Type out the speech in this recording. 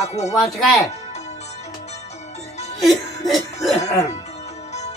ខួរក្បាលឆ្កែ។